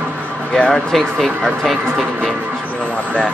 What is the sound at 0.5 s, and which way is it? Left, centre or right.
Speech, centre.